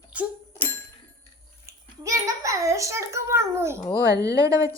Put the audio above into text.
എന്റെ പേഴ്സ് എടുക്കാൻ മറന്നുപോയി. ഓ, എല്ലാം ഇവിടെ വെച്ച്.